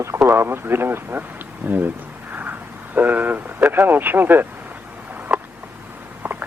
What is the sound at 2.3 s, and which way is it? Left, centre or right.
Vehicle, right.